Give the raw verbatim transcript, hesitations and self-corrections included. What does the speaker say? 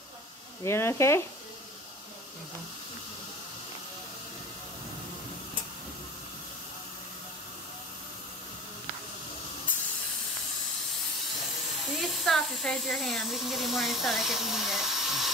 You doing okay? Mm-hmm. If you need to stop, just raise your hand. We can give you more anesthetic if you need it.